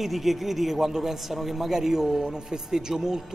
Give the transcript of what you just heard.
Critiche, critiche quando pensano che magari io non festeggio molto.